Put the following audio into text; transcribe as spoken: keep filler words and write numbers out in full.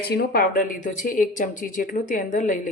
ઇલાયચીનો powder લીધો છે એક ચમચી જેટલો, તે અંદર લઈ લઈશું.